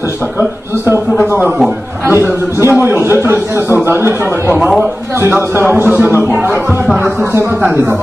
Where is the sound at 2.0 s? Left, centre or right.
Right.